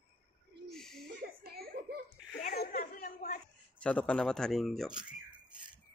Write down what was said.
Cha dokanaba tariengjok.